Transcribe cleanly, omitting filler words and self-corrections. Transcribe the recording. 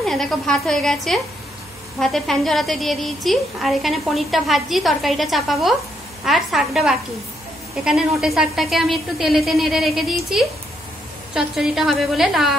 হ্যাঁ দেখো ভাত হয়ে গেছে, ভাতে ফ্যান ঝরাতে দিয়ে দিয়েছি। আর এখানে পনিরটা ভাজছি, তরকারিটা চাপাবো, আর শাকটা বাকি। এখানে নোটে শাকটাকে আমি একটু তেলেতে নেড়ে রেখে দিয়েছি, চচ্চড়িটা হবে বলে।